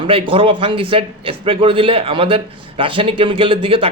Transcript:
আমরা এই ঘরোয়া ফাঙ্গিসাইড স্প্রে করে দিলে আমাদের রাসায়নিক কেমিক্যালের দিকে।